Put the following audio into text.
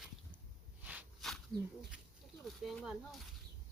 ก็คือบักแตงบ้านเฮา